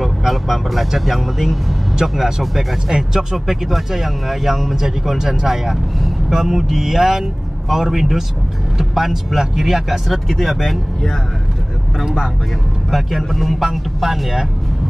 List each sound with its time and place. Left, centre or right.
0.0 s speech: centre
2.0 s speech: centre
5.2 s speech: right; by 10.8 s centre
12.9 s speech: centre
13.6 s speech: centre